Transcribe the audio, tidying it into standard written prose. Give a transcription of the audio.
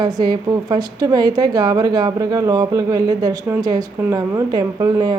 కాసేపు ఫస్ట్ అయితే గాబర గాబరగా లోపలికి వెళ్ళి దర్శనం చేసుకున్నాము టెంపుల్ని.